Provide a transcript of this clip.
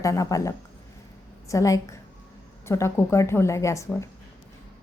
वाटाणा पालक. चला, एक छोटा कुकर ठेवला आहे गॅसवर.